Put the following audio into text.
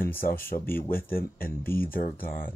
Himself shall be with them and be their God.